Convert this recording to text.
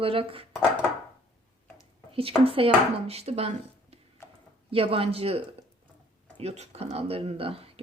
Olarak hiç kimse yapmamıştı. Ben yabancı YouTube kanallarında.